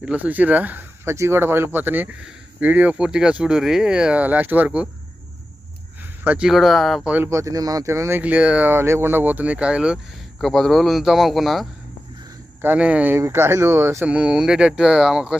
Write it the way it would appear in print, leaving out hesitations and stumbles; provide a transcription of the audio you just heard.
ఇట్లా చూసిర్రా, పచ్చి కూడా పగిలిపోతున్నాయి. వీడియో పూర్తిగా చూడుర్రి లాస్ట్ వరకు. పచ్చి కూడా పగిలిపోతుంది, మనం తినడానికి లేకుండా పోతుంది కాయలు. ఒక 10 రోజులు ఉంచుదాం అనుకున్నా, కానీ ఇవి కాయలు ఉండేటట్టు అవకాశం.